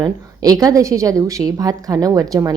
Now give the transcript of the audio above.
एकादशीच्या दिवशी भात खाणं वर्ज्य मानलं.